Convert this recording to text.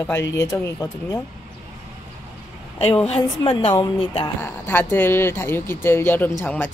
갈 예정이거든요. 아유, 한숨만 나옵니다. 다들 다육이들 여름 장마.